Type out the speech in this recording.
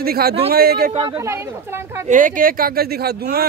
दिखा दूंगा, एक एक कागज, एक एक कागज दिखा दूंगा।